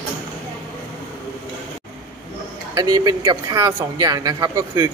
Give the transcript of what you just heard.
อันนี้เป็นกับข้าว2อย่างนะครับ ก็คือ